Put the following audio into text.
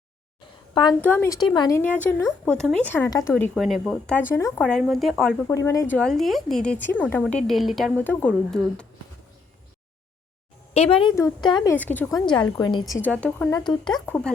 পান্তুয়া মিষ্টি বানিয়ে নেওয়ার জন্য প্রথমেই ছানাটা তৈরি করে নেব। তার জন্য কড়াইয়ের মধ্যে অল্প পরিমাণে জল দিয়ে দিয়ে দিচ্ছি মোটামুটি 1.5 লিটার মতো গরুর দুধ। এবারে দুধটা বেশ কিছুক্ষণ জাল করে নিচ্ছি, যতক্ষণ না দুধটা খুব ভালো।